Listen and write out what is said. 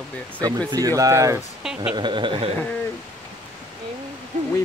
Sacred City of Telos. We